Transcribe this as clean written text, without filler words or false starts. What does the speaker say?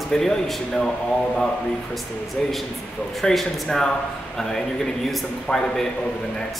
Video, you should know all about recrystallizations and filtrations now, and you're going to use them quite a bit over the next